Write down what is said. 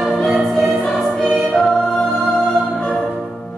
Hned si zaspíváme.